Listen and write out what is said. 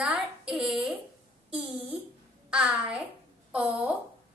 Are A, E, I, O,